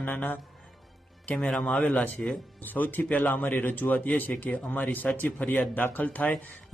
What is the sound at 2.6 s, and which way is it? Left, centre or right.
A man's voice, left.